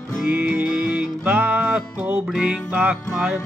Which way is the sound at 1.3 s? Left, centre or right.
Right.